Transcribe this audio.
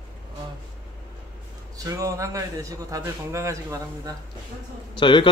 즐거운 한가위 되시고 다들 건강하시기 바랍니다. 자, 여기까지.